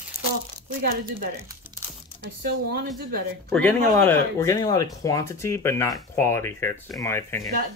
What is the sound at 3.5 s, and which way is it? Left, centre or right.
Speech, centre.